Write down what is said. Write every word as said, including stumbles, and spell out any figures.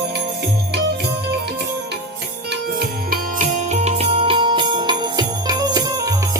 (no speech)